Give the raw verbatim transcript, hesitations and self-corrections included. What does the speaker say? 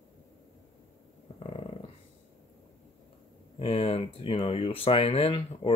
Uh, and you know, you sign in or